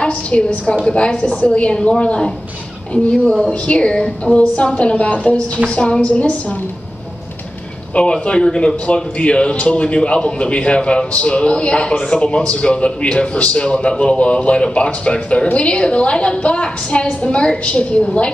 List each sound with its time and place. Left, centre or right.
0.0 s a man's voice: left
7.9 s a man's voice: left